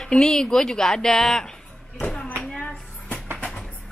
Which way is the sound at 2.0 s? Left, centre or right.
Left.